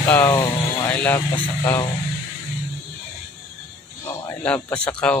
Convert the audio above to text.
I love Pasacao. Oh, I love Pasacao.